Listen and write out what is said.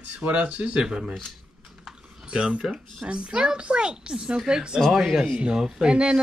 What else is there, Bamas? Gumdrops? Snowflakes. Snowflakes. Oh, you got snowflakes. And then.